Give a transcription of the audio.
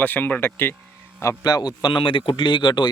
100% आपल्या उत्पन्नामध्ये कुठलीही घट.